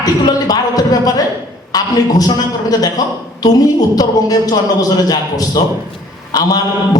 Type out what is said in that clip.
Particularly ভারতের ব্যাপারে আপনি ঘোষণা করবেন যে দেখো তুমি উত্তরবঙ্গে 54 বছরে যা করছো, আমার।